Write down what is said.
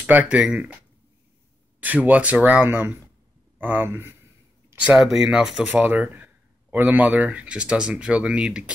Respecting to what's around them. Sadly enough, the father or the mother just doesn't feel the need to